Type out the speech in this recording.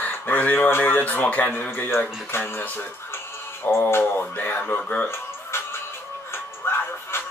Niggas, you know what, nigga, you just want candy. Let me get you like the candy, that's it. Oh, damn, little girl.